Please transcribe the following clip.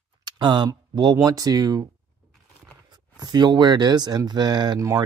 We'll want to feel where it is and then mark